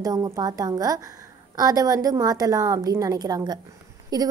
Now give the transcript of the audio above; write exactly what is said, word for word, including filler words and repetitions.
அவங்க பார்த்தாங்க, அதை வந்து மாற்றலாம் அப்படின்னு நினைக்கிறாங்க. இது.